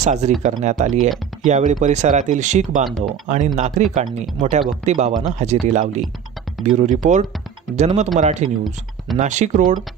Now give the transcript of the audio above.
साजरी करण्यात आली आहे. यावेळी परिसरातील शीख बांधव आणि नागरिकांनी मोठ्या भक्तिभावानं हजेरी लावली. Bureau report, Janmat Marathi news, Nashik road.